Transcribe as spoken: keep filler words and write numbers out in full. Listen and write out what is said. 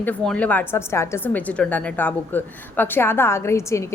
എന്റെ ഫോണിൽ വാട്സാപ്പ് സ്റ്റാറ്റസും വെച്ചിട്ടുണ്ടായിരുന്നു കേട്ടോ ആ ബുക്ക്. പക്ഷേ അത് ആഗ്രഹിച്ച് എനിക്ക്.